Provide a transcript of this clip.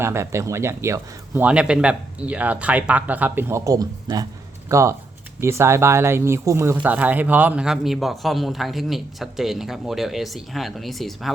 มาแบบแต่หัวอย่างเดียว หัวเนี่ยเป็นแบบ ไทยปักนะครับ เป็นหัวกลมนะ ก็ design by อะไรมีคู่มือภาษาไทยให้พร้อมนะครับ มีบอกข้อมูลทางเทคนิคชัดเจนนะครับ โมเดล A45 ตรงนี้ 45